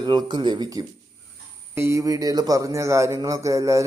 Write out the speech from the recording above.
ലഭിക്കും. ഈ വീഡിയോയിൽ പറഞ്ഞ കാര്യങ്ങളൊക്കെ എല്ലാവരും.